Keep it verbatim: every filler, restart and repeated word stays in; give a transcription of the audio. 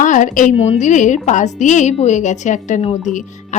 আর এই মন্দিরের পাশ দিয়েই বয়ে গেছে একটা নদী। আর।